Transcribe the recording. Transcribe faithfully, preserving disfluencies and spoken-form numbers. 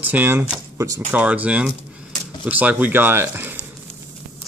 Ten, put some cards in. Looks like we got